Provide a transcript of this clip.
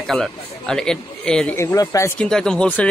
Colour. আর এগুলোর price কিন্তু একদম হোলসেল।